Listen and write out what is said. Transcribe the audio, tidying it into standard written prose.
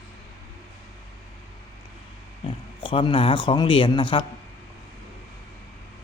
ความหนาของเหรียญนะครับ